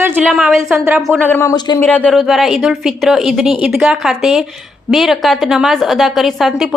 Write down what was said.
જિલ્લામાં આવેલ સંતરામપુર નગરમાં મુસ્લિમ બિરાદરો દ્વારા ઈદ ઉલ ફિત્ર ઈદની ઈદગાહ ખાતે બે રકાત નમાઝ અદા કરી શાંતિપૂર્વક.